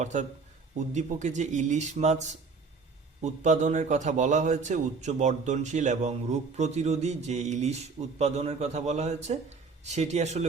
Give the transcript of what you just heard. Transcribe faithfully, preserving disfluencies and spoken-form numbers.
অর্থাৎ উদ্দীপকে যে ইলিশ মাছ উৎপাদনের কথা বলা হয়েছে, উচ্চ বর্ধনশীল এবং রোগ প্রতিরোধী যে ইলিশ উৎপাদনের কথা বলা হয়েছে, সেটি আসলে।